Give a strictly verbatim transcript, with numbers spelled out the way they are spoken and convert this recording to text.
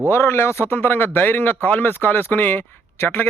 ఊరలేమో స్వతంత్రంగా ధైర్యంగా కాలు మీద కాలేసుకుని చెట్లకి.